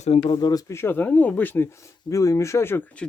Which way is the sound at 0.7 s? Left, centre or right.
Left.